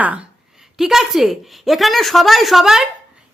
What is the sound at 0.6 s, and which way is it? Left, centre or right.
A woman's voice, centre.